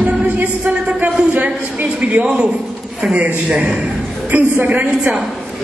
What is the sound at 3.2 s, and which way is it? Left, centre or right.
A woman's voice, right.